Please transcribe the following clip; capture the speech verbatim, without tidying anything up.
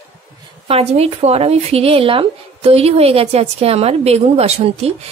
পাঁচ মিনিট পর আমি ফিরে এলাম। তৈরি হয়ে গেছে আজকে আমার বেগুন বাসন্তী।